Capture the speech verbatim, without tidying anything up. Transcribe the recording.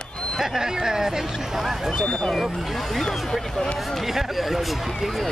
I thought you were gonna say she died. What's up with her? Were you guys Brittany Butler? Yeah. Yeah, she gave me like.